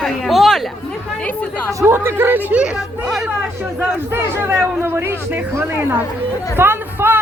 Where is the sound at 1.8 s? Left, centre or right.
Right.